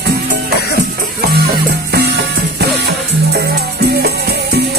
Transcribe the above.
(no speech)